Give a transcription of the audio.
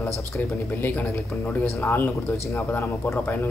Subscribe பண்ணி bell ஐக்கானை click பண்ணி நோட்டிஃபிகேஷன் ஆல்னு கொடுத்து வச்சுங்க. அப்போ தான் நம்ம போடுற பயனுள்ள.